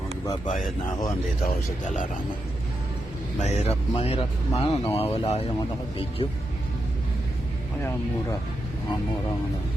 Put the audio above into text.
Magbabayad na ako, andito ako sa Dollarama. Mahirap, mahirap, mano, nawawala yung ano ko, video. Kaya mura, mga murang ano.